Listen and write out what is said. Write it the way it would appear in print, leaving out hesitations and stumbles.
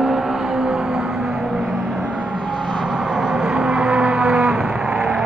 (no speech)